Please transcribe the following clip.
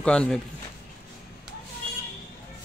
दुकान में भी।